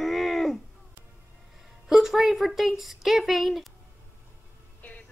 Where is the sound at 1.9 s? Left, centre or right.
Centre.